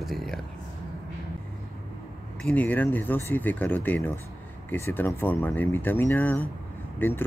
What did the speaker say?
Arterial. Tiene grandes dosis de carotenos que se transforman en vitamina A dentro.